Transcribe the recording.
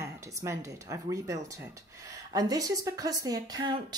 It's mended. I've rebuilt it. And this is because the account